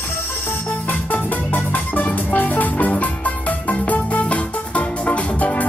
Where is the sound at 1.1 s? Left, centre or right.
Left.